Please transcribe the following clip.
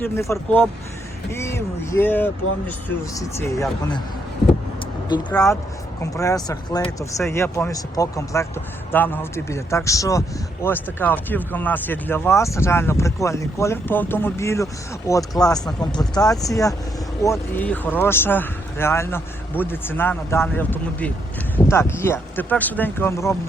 Потрібний фаркоп і є повністю всі ці, як вони, домкрат, компресор, клей, то все є повністю по комплекту даного автомобіля. Так що ось така автівка у нас є для вас. Реально прикольний колір по автомобілю. От класна комплектація. От і хороша реально буде ціна на даний автомобіль. Так, є. Тепер швиденько вам робимо.